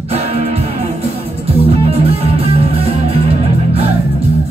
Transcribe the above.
(no speech)